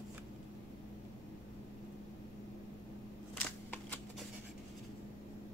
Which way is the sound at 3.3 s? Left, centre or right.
Centre.